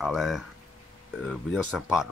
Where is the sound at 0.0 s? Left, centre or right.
Centre.